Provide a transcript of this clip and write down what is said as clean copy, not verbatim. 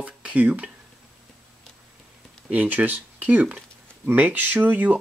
Cubed inches cubed. Make sure you